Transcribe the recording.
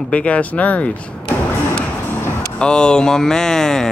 Big ass nerds. Oh, my man.